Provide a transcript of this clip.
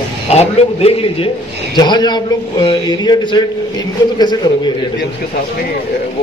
आप लोग देख लीजिए, जहाँ जहाँ आप लोग एरिया डिसाइड, इनको तो कैसे करोगे एरिया डिसाइड? के साथ में।